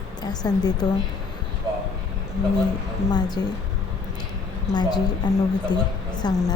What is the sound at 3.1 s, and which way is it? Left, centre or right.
Speech, centre.